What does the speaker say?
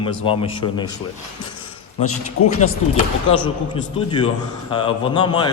Ми з вами щойно йшли. Значить, кухня-студія. Покажу кухню-студію. Вона має.